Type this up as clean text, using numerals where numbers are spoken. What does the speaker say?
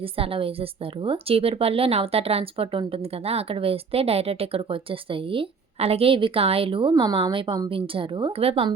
అలా వేసేస్తారు. చీపురుపల్లిలో నవత ట్రాన్స్పోర్ట్ ఉంటుంది కదా, అక్కడ వేస్తే డైరెక్ట్ ఇక్కడికి వచ్చేస్తాయి. అలాగే ఇవి కాయలు మా మామయ్య పంపించారు. ఇవే.